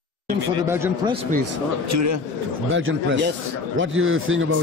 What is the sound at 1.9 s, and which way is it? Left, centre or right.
Speech, right.